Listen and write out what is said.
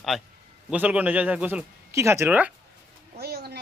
আয় গোসল করে নে, যা যা গোসল। কি খাচ্ছে রে ওরা? ওই ওখানে।